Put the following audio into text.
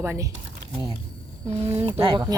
บัดนี้ แม่น ตัวบักใหญ่